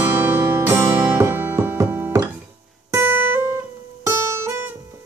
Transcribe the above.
(no speech)